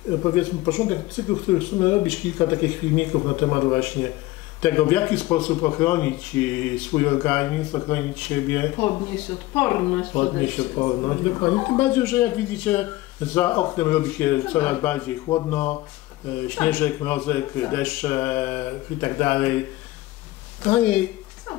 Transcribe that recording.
Powiedzmy początek cyklu, w którym chcemy robić kilka takich filmików na temat właśnie tego, w jaki sposób ochronić swój organizm, ochronić siebie. Podnieść odporność. Podnieść odporność, dokładnie. Tym bardziej, że jak widzicie, za oknem robi się coraz bardziej chłodno, śnieżek, mrozek, deszcze i tak dalej. Kochani,